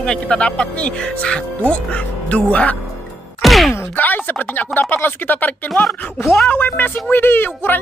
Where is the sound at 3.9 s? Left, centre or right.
Left.